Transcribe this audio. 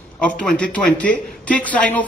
of 2020. Take Sino.